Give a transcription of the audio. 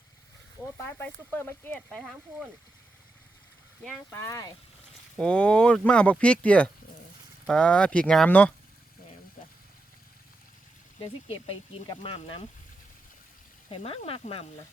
โอ้ไปไปซูเปอร์มาร์เก็ตไปทางพูนย่างไป โอ้มาเอาบักพริกเตี้ย เออ ปลาพริกงามเนาะ งามจ้ะเดี๋ยวสิเก็บไปกินกับหม่ำน้ำไข่มากมากหม่ำนะ